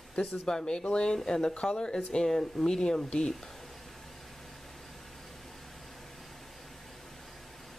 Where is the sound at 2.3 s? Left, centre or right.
Centre.